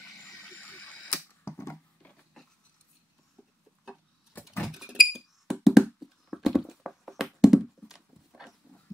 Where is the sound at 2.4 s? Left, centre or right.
Centre.